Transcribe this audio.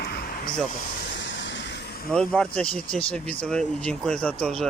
Widzowie. No i bardzo się cieszę, widzowie, i dziękuję za to, że